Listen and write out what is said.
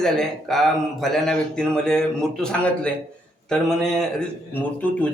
झाले का फलाण्या व्यक्तीने मला मूर्तू सांगितले, तर म्हणे अरे मूर्तू तुझ.